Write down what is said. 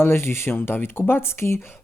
Znaleźli się Dawid Kubacki,